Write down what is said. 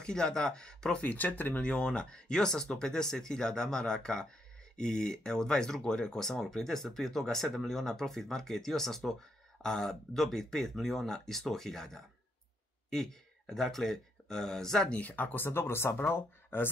Hiljada, profit 4 miliona i 850 hiljada maraka i evo 22. Rekao sam malo prije 10, prije toga 7 miliona profit market i 800, a dobit 5 miliona i 100 hiljada. I dakle, zadnjih, ako sam dobro sabrao,